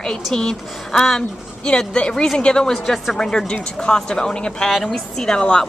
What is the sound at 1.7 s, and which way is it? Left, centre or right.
Speech, centre.